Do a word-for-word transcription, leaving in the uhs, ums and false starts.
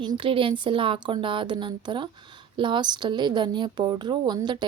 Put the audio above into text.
Ingredients ಎಲ್ಲ ಹಾಕ್ಕೊಂಡಾದ ನಂತರ ಲಾಸ್ಟಲ್ಲಿ ಧನಿಯಾ ಪೌಡ್ರು ಒಂದು.